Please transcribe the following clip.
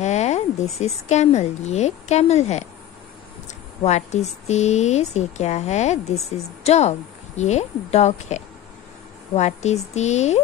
है? This is camel. ये camel है। What is this? ये क्या है? This is dog. ये डॉग है। What is this?